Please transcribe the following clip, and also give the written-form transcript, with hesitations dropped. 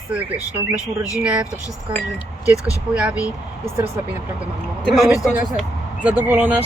Wiesz, no, w naszą rodzinę, w to wszystko, że dziecko się pojawi. Jest coraz lepiej naprawdę, mamo. Ty, mamo, w końcu zadowolona.